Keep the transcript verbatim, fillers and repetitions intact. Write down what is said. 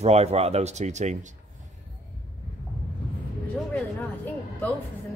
Rival out of those two teams? I don't really know. I think both of them.